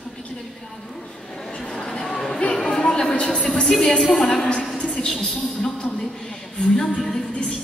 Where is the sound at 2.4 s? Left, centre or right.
Centre.